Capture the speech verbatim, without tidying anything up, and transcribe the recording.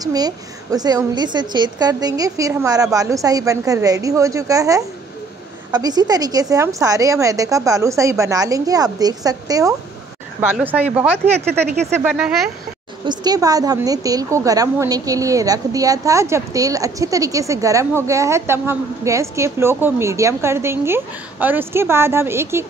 में उसे उंगली से छेद कर देंगे। फिर हमारा बालूशाही बनकर रेडी हो चुका है। अब इसी तरीके से हम सारे मैदे का बालूशाही बना लेंगे। आप देख सकते हो बालूशाही बहुत ही अच्छे तरीके से बना है। उसके बाद हमने तेल को गर्म होने के लिए रख दिया था। जब तेल अच्छे तरीके से गर्म हो गया है तब हम गैस के फ्लो को मीडियम कर देंगे और उसके बाद हम एक एक।